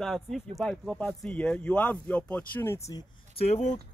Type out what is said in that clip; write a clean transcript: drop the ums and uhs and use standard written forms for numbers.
That if you buy property here, you have the opportunity to even